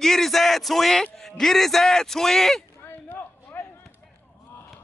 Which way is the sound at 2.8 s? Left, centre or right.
Left.